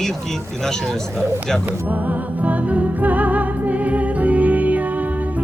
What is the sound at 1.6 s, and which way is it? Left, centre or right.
Music, right.